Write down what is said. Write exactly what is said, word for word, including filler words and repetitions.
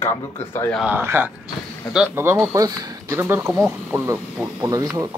Cambio que está allá. Entonces, nos vemos pues. ¿Quieren ver cómo por, por, por la